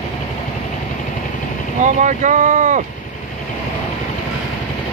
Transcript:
Oh my God!